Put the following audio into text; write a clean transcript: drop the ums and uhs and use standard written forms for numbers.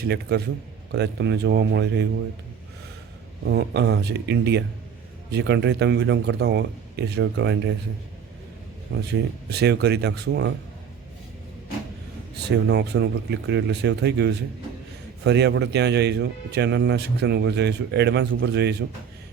Select કરશું. કદાચ તમને જોવા મળી રહ્યું હોય તો. હા છે ઇન્ડિયા. જે કન્ટ્રી તમે બિલોંગ કરતા હો એ સિલેક્ટ કરવાની રહેશે. પછી સેવ કરી નાખશું. આ સેવના ઓપ્શન ઉપર ક્લિક કર્યું એટલે સેવ થઈ ગયું છે. ફરી આપણે ત્યાં જઈશું, ચેનલના સેક્શન ઉપર જઈશું, એડવાન્સ ઉપર જઈશું.